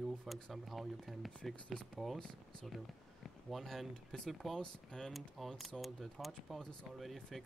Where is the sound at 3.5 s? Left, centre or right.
Centre.